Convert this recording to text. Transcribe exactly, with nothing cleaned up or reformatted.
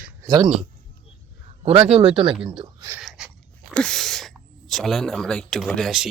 যাবেন নি? কোরা কেউ লইতো না কিন্তু। চলেন আমরা একটু ঘুরে আসি।